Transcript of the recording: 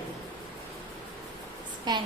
Scan.